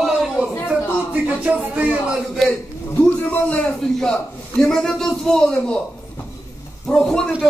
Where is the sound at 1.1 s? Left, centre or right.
Centre.